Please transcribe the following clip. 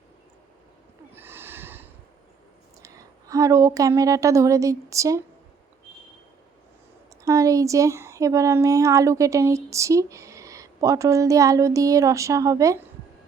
আর ও ক্যামেরাটা ধরে দিচ্ছে। আর এই যে এবার আমি আলু কেটে নিচ্ছি, পটল দিয়ে আলু দিয়ে রসা হবে।